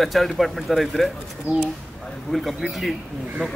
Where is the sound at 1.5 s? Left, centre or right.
Right.